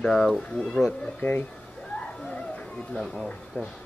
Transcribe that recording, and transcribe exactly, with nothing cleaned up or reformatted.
The root, okay? Wait lang, oh, ito.